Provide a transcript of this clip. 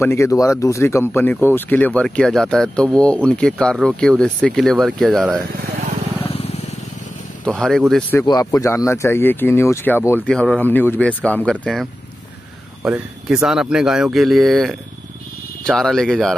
Company के द्वारा दूसरी कंपनी को उसके लिए वर्क किया जाता है, तो वो उनके कार्यों के उद्देश्य के लिए वर्क किया जा रहा है। तो हर एक उद्देश्य को आपको जानना चाहिए कि न्यूज़ क्या बोलती है और हम न्यूज़ बेस काम करते हैं। और किसान अपने गायों के लिए चारा लेके जा रहा है।